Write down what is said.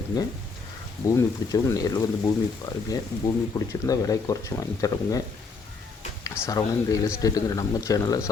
பூமி பிடிச்சவங்க நேரில் வந்து பூமி பாருங்கள். பூமி பிடிச்சிருந்தா விலை குறைச்சி வாங்கி தரோங்க. சரவணன் ரியல் எஸ்டேட்டுங்கிற நம்ம சேனலை.